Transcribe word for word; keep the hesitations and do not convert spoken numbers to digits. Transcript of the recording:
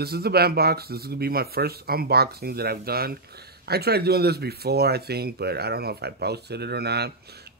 This is the BandBox. This is gonna be my first unboxing that I've done. I tried doing this before, I think, but I don't know if I posted it or not.